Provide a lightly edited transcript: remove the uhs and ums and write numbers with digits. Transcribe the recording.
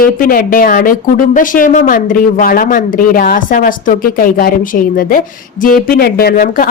JP നഡ്ഡയാണ്. കുടുംബക്ഷേമ മന്ത്രി, വളമന്ത്രി, രാസവസ്തുവൊക്കെ കൈകാര്യം ചെയ്യുന്നത് JP നഡ്ഡയാണ്. നമുക്ക്